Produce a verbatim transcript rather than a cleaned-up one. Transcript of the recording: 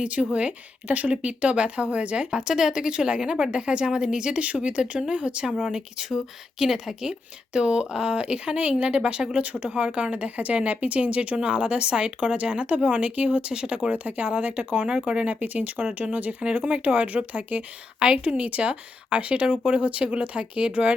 নিচু হয়ে এটা আসলে পিঠটাও ব্যথা হয়ে যায়। বাচ্চাদের এত কিছু লাগে না, বাট দেখা যায় আমাদের নিজেদের সুবিধার জন্যই হচ্ছে আমরা অনেক কিছু কিনে থাকি। তো এখানে ইংল্যান্ডের বাসাগুলো ছোট হওয়ার কারণে দেখা যায় ন্যাপি চেঞ্জের জন্য আলাদা সাইড করা যায় না, তবে অনেকেই হচ্ছে সেটা করে থাকে, আলাদা একটা কর্নার করে ন্যাপি চেঞ্জ করার জন্য, যেখানে এরকম একটা ওয়ার্ডরোব থাকে আর একটু নিচা, আর সেটার উপরে হচ্ছে এগুলো থাকে ড্রয়ার।